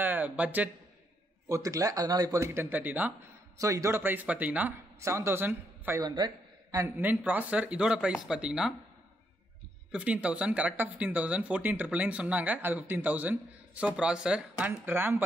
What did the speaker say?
Budget ஒத்துக்கல, அதனால் இப்போதைக்கு 1030 தான். ஸோ இதோட ப்ரைஸ் பார்த்தீங்கன்னா 7500. And then processor இதோட ப்ரைஸ் பார்த்தீங்கன்னா 15,000, கரெக்டாக 15,000, 14,999 சொன்னாங்க, அது 15,000. So processor and RAM.